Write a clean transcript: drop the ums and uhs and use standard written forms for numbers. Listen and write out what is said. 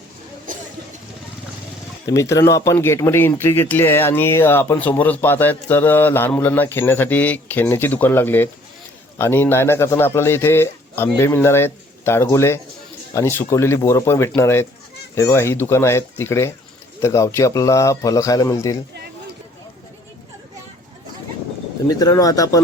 तर मित्रांनो, आपण गेटमध्ये एंट्री घेतली आहे आणि आपण समोरच पाहत आहेत तर लहान मुलांना खेळण्यासाठी खेळण्याची दुकान लागली आहेत आणि नाही ना करताना आपल्याला इथे आंबे मिळणार आहेत, ताडगोले आणि सुकवलेली बोरं पण भेटणार आहेत. हे बघा, ही दुकानं आहेत तिकडे, तर गावची आपल्याला फळं खायला मिळतील. तर मित्रांनो, आता आपण